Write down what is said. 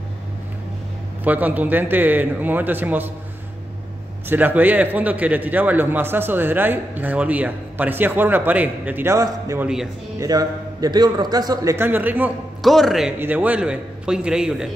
Fue contundente, en un momento decimos, se las veía de fondo que le tiraba los mazazos de drive y las devolvía. Parecía jugar una pared, le tirabas, devolvía. Sí. Era, le pego un roscazo, le cambio el ritmo, corre y devuelve. Fue increíble.